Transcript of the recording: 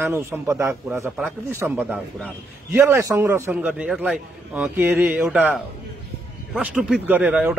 मानव सम्पदाको कुरा छ, प्राकृतिक सम्पदाको कुराहरू, यसलाई संरक्षण गर्ने, यसलाई के अरे एउटा प्रस्तुत गरेर एउटा।